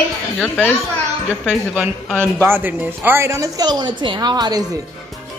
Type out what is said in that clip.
Your face of unbotheredness. All right, on a scale of 1 to 10, how hot is it?